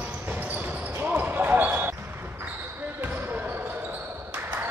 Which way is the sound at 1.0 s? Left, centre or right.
Right.